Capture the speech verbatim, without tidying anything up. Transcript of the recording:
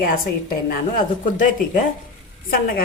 Gas ಇಟ್ಟೆ ನಾನು, ಅದು ಕುದ್ದೈತಿ ಈಗ ಸಣ್ಣಗೆ.